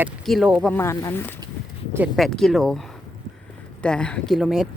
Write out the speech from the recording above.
กิโลประมาณนั้น 7-8 กิโล แต่กิโลเมตร